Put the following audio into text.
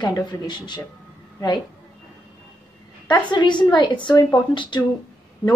kind of relationship, right? That's the reason why it's so important to know